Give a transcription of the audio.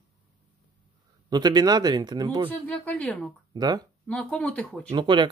Ну тобі надо він, ти не будеш? Ну, Це для коленок. Да? Ну, а кому ти хочеш? Ну, Коля.